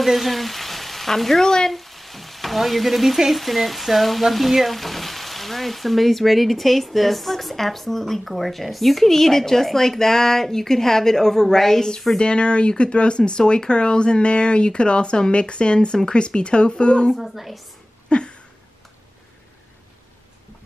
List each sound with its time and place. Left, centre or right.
0.0 s frying: centre
1.7 s frying: centre
12.2 s speech: left
17.1 s frying: centre
18.1 s speech: left